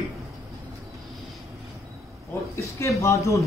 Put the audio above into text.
और इसके बाद जो।